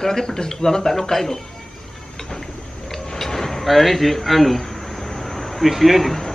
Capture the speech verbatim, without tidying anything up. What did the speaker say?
Kira pedes banget Mbak Noga itu. Kayaknya di anu isinya di.